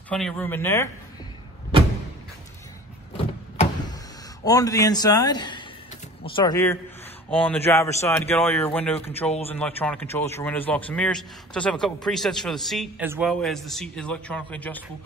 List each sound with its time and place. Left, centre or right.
0.1 s speech: centre
3.2 s vehicle: centre
4.5 s speech: centre